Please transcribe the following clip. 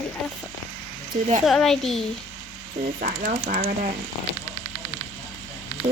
ซื้อได้ ซื้ออะไรดี ซื้อสายล่อฟ้าก็ได้